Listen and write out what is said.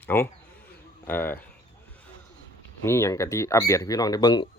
เอา มีหยังก็สิอัปเดตให้พี่น้องได้เบิ่ง